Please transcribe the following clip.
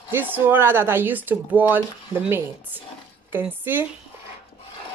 This water that I used to boil the meat. You can see.